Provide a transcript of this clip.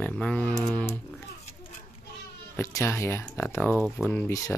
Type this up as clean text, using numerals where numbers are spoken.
Memang pecah ya, ataupun bisa.